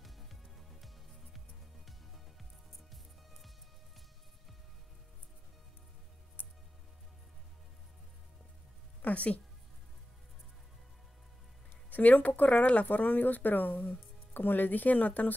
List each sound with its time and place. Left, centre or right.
0.0 s music: centre
2.9 s music: centre
9.0 s speech: left
11.9 s speech: left